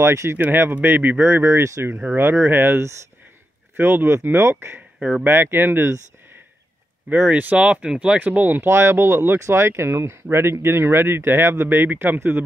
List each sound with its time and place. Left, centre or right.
0.0 s speech: right
0.4 s speech: right
1.3 s speech: right
5.0 s speech: right
7.1 s speech: right
8.2 s speech: right
8.5 s speech: right